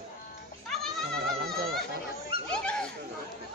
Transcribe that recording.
Con la garganta de bajar.